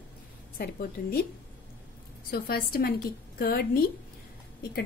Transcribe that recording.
సరిపోతుంది. So first మనకి కర్డ్ని ఇక్కడ